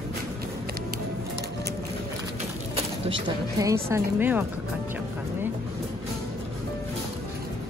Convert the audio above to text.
としたら店員さんに迷惑かかっちゃうからね。